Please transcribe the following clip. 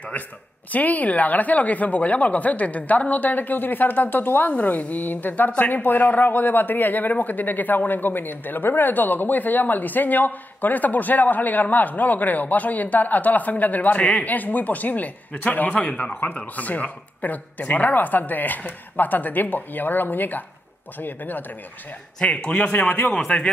De esto. Sí, la gracia es lo que hizo un poco ya el concepto, intentar no tener que utilizar tanto tu Android e intentar también poder ahorrar algo de batería. Ya veremos que tiene quizá algún inconveniente. Lo primero de todo, como dice Jaume, el diseño, con esta pulsera vas a ligar más, no lo creo. Vas a ahuyentar a todas las féminas del barrio, es muy posible. De hecho, hemos ahuyentado unas cuantas, bajando abajo. Pero te va a ahorrar bastante, bastante tiempo y llevarlo a la muñeca, pues oye, depende de lo atrevido que sea. Sí, curioso y llamativo, como estáis viendo.